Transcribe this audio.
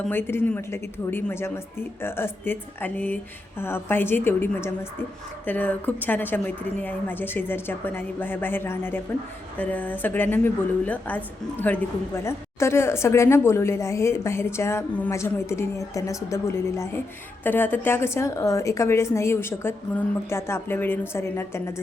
मैत्रिणी म्हटलं की थोडी मजा मस्ती असतेच आणि पाहिजे तेवढी मजा मस्ती. तर खूप छान अशा मैत्रिणी आहे माझ्या शेजारच्या पण आणि बाहेर बाहेर राहणाऱ्या पण. तर सगळ्यांना मी बोलवलं आज हळदी कुंकवाला. तर सगळ्यांना बोलवलेलं आहे, बाहेरच्या माझ्या मैत्रिणी आहेत त्यांनासुद्धा बोलवलेलं आहे. तर आता त्या कसं एका वेळेस नाही येऊ शकत, म्हणून मग त्या आता आपल्या वेळेनुसार येणार त्यांना.